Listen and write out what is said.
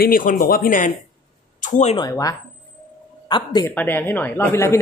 นี่มีคนบอกว่าพี่แนน ช่วยหน่อยวะ อัปเดตปลาแดงให้หน่อยรอบที่แล้วพี่